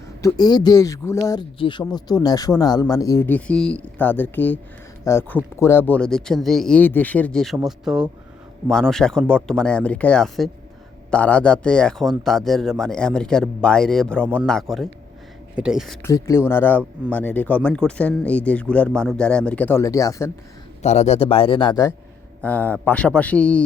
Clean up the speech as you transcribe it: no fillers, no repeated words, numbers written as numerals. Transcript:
তো এই দেশগুলার যে সমস্ত ন্যাশনাল মানে ইডিসি তাদেরকে খুব করে বলে দিচ্ছেন যে এই দেশের যে সমস্ত মানুষ এখন বর্তমানে আমেরিকায় আছে, তারা যাতে এখন তাদের মানে আমেরিকার বাইরে ভ্রমণ না করে। এটা স্ট্রিক্টলি ওনারা মানে রেকমেন্ড করছেন এই দেশগুলোর মানুষ যারা আমেরিকাতে অলরেডি আছেন তারা যাতে বাইরে না যায়। পাশাপাশি।